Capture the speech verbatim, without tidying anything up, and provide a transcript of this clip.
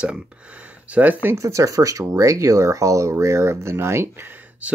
So I think that's our first regular holo rare of the night. So.